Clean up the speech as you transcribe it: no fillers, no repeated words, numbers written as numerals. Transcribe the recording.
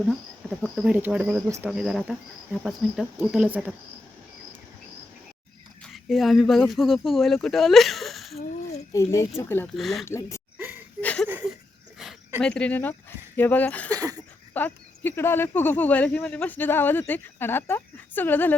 ना. आता फक्त भेड्याची वाट बघत बसतो आम्ही जरा. आता 10-5 मिनटं उठलच आता. हे आम्ही बघा फुगं फुगवायला कुठं आलो. लय चुकलं आपलं, लाईट लागली. मैत्रिणीनं, हे बघा, पाक इकडं आलोय फुगं फुगवायला. ही म्हणजे मशनीचा आवाज होते आणि आता सगळं झालं.